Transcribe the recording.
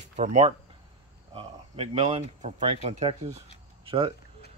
For Mark McMillan from Franklin, Texas. Shut it.